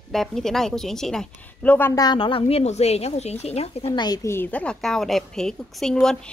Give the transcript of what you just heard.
Đẹp như thế này cô chú anh chị này. Lô Vanda nó là nguyên một dề nhá cô chú anh chị nhá. Cái thân này thì rất là cao và đẹp, thế cực xinh luôn.